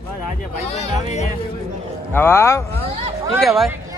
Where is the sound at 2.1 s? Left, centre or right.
Centre.